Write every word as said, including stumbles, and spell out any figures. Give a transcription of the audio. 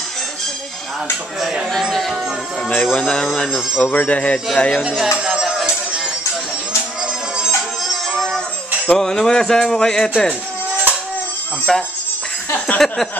Naiwan na ang ano, over the hedge. Ayaw niya. Nag-aalaga pala na lola. Oh, ano masasabi mo kay Ethel? I'm fat.